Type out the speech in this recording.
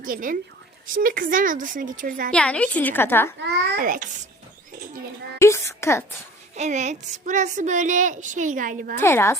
Gelin. Şimdi kızların odasına geçiyoruz arkadaşlar. Yani üçüncü kata. Evet. Hadi gidelim. Üst kat. Evet. Burası böyle şey galiba. Teras.